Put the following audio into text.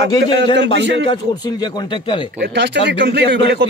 আগে যে এখানে বাঁধের কাজ করছিল যে কন্ট্রাক্টরে, কাজটা যে কমপ্লিট হইব, এটা কত?